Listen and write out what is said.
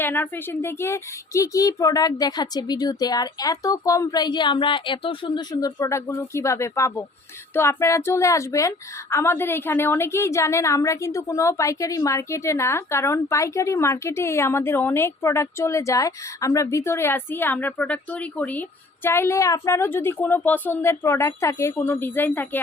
NR fashion থেকে কি কি প্রোডাক্ট দেখাচ্ছে ভিডিওতে, আর এত কম প্রাইজে আমরা এত সুন্দর সুন্দর প্রোডাক্টগুলো কিভাবে পাবো। তো আপনারা চলে আসবেন আমাদের এখানে। অনেকেই জানেন আমরা কিন্তু কোনো পাইকারি মার্কেটে না, কারণ পাইকারি মার্কেটে আমাদের অনেক প্রোডাক্ট চলে যায়। আমরা ভিতরে আসি, আমরা প্রোডাক্ট তৈরি করি। চাইলে আপনারও যদি কোনো পছন্দের প্রোডাক্ট থাকে, কোনো ডিজাইন থাকে।